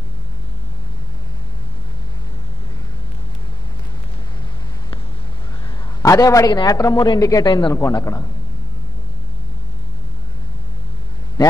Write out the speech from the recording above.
అదే వాడికి natrum mur indicate అయింది అనుకోండి, అక్కడ.